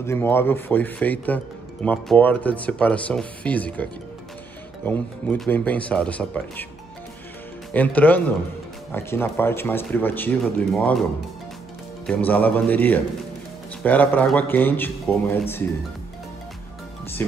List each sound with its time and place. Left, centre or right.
0.0 s speech: centre
4.8 s speech: centre
7.7 s speech: centre
12.1 s speech: centre